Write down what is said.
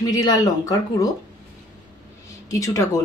কাশ্মীরি লাল লঙ্কার গুঁড়ো, কিছুটা।